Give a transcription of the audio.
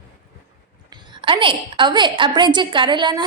અને હવે આપણે જે કારેલાના